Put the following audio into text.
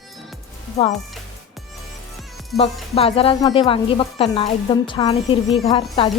Wow, बाजारामध्ये वांगी बघताना एकदम छान हिरवीगार ताजी.